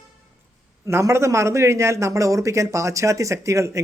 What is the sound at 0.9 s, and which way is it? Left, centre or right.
A man's voice, right.